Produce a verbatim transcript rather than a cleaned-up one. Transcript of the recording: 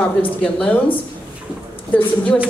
Cooperatives to get loans. There's some U S.